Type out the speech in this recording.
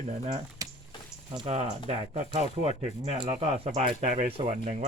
นะ แล้วก็แดดก็เข้าทั่วถึงเนี่ยเราก็สบายใจไปส่วนหนึ่งว่า